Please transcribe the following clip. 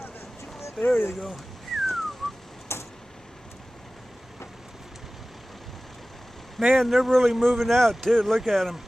There you go. Man, they're really moving out too. Look at them.